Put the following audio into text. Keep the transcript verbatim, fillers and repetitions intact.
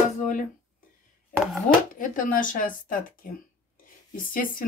Фасоли. Вот это наши остатки. Естественно,